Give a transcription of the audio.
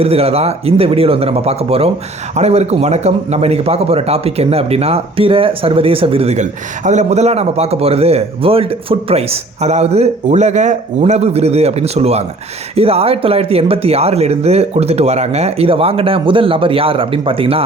விருதுகளை தான் இந்த வீடியோவில் வந்து நம்ம பார்க்க போகிறோம். அனைவருக்கும் வணக்கம். நம்ம இன்றைக்கி பார்க்க போகிற டாபிக் என்ன அப்படின்னா பிற சர்வதேச விருதுகள். அதில் முதலாக நம்ம பார்க்க போகிறது world food price, அதாவது உலக உணவு விருது அப்படின்னு சொல்லுவாங்க. இது 1986 கொடுத்துட்டு வராங்க. இதை வாங்கின முதல் நபர் யார் அப்படின்னு பார்த்தீங்கன்னா